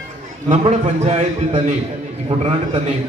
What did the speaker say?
നമ്മുടെ പഞ്ചായത്തിൽ തന്നെയും ഈ കുട്ടനാട്ടിൽ തന്നെയും.